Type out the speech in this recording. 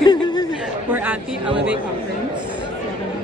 We're at the Elevate conference.